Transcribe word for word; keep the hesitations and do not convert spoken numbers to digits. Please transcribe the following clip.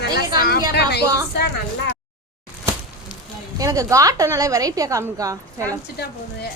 நீங்க காமிங்க பாப்போம். நைஸா நல்லா. எனக்கு காட்டன் நல்லா வெரைட்டியா காமிக்கா சேலை. காமிச்சிட்டா போதும்.